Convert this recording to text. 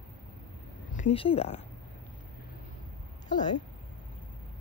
Can you see that? Hello.